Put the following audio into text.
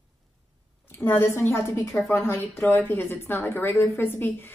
Now this one you have to be careful on how you throw it because it's not like a regular Frisbee.